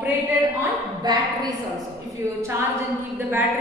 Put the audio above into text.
Operated on batteries also. If you charge and keep the battery.